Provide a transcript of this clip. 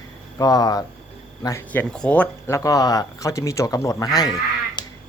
ก็ นะเขียนโค้ดแล้วก็เขาจะมีโจทย์กำหนดมาให้